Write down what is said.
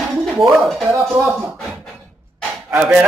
Muito boa, até a próxima. Haverá.